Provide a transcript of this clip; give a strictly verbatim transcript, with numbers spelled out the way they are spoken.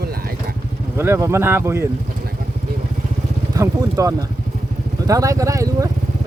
มันหลายจ้ะ ก็เลยว่ามันหาบ่เห็น ทางไหนวะนี่บ่ ทางพุ่นตอนน่ะทางใดก็ได้รู้ไหม